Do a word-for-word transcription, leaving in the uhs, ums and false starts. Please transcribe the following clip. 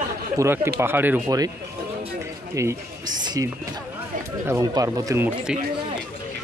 পুরো একটি পাহাড়ের উপরে এই শিব এবং পার্বতীর মূর্তি।